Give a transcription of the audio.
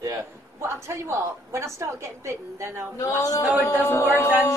Yeah. Well, I'll tell you what, when I start getting bitten, then I'll No, no, it doesn't work then.